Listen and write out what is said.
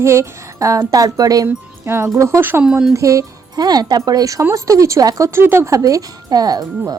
তারপরে গ্রহ সম্বন্ধে, হ্যাঁ, তারপরে সমস্ত কিছু একত্রিতভাবে।